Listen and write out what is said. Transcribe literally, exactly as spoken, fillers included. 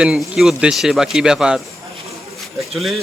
কি উদ্দেশ্যে বা কি ব্যাপার? অ্যাকচুয়ালি।